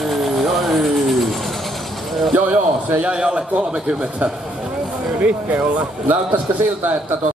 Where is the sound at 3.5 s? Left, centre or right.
Right.